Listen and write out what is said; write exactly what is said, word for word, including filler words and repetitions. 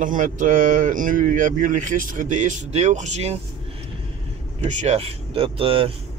Nog met, uh, nu hebben jullie gisteren de eerste deel gezien. Dus ja, dat... Uh,